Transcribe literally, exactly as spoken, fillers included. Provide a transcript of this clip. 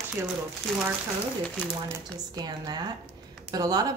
Actually a little Q R code if you wanted to scan that. But a lot of